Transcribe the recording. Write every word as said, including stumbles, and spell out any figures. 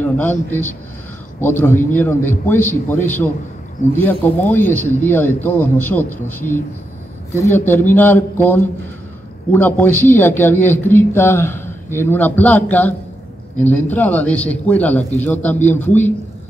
Antes, otros vinieron después, y por eso un día como hoy es el día de todos nosotros. Y quería terminar con una poesía que había escrita en una placa en la entrada de esa escuela a la que yo también fui.